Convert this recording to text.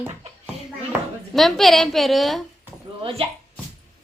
మేం పేరు ఏం పేరు? రోజా.